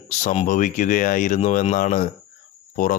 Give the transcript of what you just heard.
സംഭവിക്കുകയായിരുന്നുവെന്നാണ്.